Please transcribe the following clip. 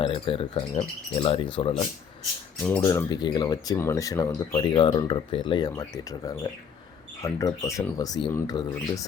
நிறைய பேர் இருக்காங்க, எல்லாரையும் சொல்லலை. மூட நம்பிக்கைகளை வச்சு மனுஷனை வந்து பரிகாரன்ற பேரில் ஏமாற்றிட்டுருக்காங்க. 100% வசியம்ன்றது வந்து.